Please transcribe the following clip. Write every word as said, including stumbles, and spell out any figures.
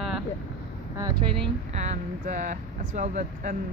Uh, training and uh, as well, but and.